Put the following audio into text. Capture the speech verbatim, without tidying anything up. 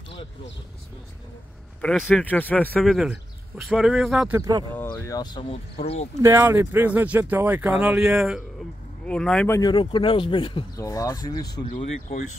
To je problem, sve ostalo. Predsjedniče, sve ste videli. U stvari vi znate problem. Ja sam od prvog... Ne, ali priznaćete, ovaj kanal je u najmanju ruku neozbiljan. Dolazili su ljudi koji su